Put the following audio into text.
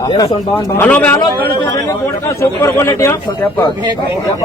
152. હાલો ભાઈ, હાલો, 300 ગોળકા, super quality. 153.